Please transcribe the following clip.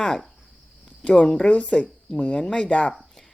ๆ จนรู้สึกเหมือนไม่ดับ